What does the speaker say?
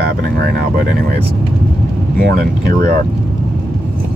Happening right now, but anyways, morning, here we are.